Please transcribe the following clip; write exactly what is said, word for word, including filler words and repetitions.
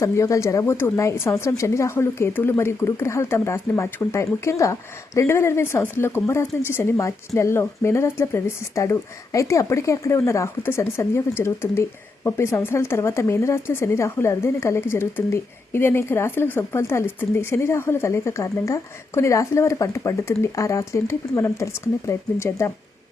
సంయోగాలు జరగబోతూ ఉన్నాయి. ఈ సంవత్సరం శని రాహులు, కేతువులు మరియు గురుగ్రహాలు తమ రాశిని మార్చుకుంటాయి. ముఖ్యంగా రెండు వేల ఇరవై సంవత్సరంలో కుంభరాశి నుంచి శని మార్చి నెలలో మీనరాశిలో ప్రవేశిస్తాడు. అయితే అప్పటికే అక్కడే ఉన్న రాహుతో శని సంయోగం జరుగుతుంది. ముప్పై సంవత్సరాల తర్వాత మీనరాశిలో శని రాహుల అరుదైన కలయిక జరుగుతుంది. ఇది అనేక రాశులకు శుభఫలితాలు ఇస్తుంది. శని రాహుల కలయిక కారణంగా కొన్ని రాశుల వారి పంట పండుతుంది. ఆ రాశులు ఏంటో ఇప్పుడు మనం తెలుసుకునే ప్రయత్నం చేద్దాం.